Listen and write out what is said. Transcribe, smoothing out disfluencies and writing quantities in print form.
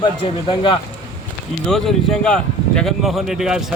పరిచే విధంగా ఈరోజు నిజంగా జగన్మోహన్ రెడ్డి గారి.